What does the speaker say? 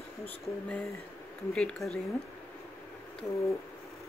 उसको मैं कंप्लीट कर रही हूँ। तो।